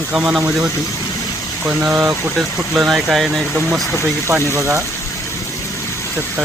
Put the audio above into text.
मनामध्ये होती, पण कुठेच फुटलं नाही, काय नाही. एकदम मस्तपैकी पाणी बघा. शेततळ्यात.